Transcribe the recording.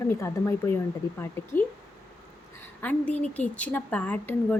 మీకు అర్థమైపోయి ఉంటుంది ఈ పాటికి. అండ్ దీనికి ఇచ్చిన ప్యాటర్న్ కూడా.